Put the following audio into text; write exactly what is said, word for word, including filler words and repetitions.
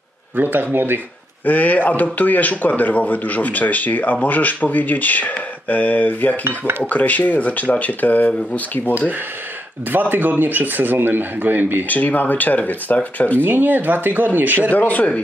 W lotach młodych. Adoptujesz układ nerwowy dużo wcześniej, a możesz powiedzieć, w jakim okresie zaczynacie te wywózki młodych? Dwa tygodnie przed sezonem gołębi. Czyli mamy czerwiec, tak? W czerwcu. Nie, nie, dwa tygodnie. Przed dorosłymi.